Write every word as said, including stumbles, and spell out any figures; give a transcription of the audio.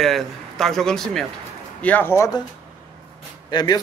Tá jogando cimento. E a roda é a mesma.